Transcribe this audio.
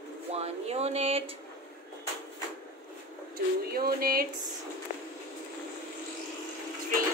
1 unit, 2 units, 3